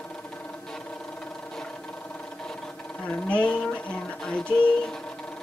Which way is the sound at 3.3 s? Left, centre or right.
Centre.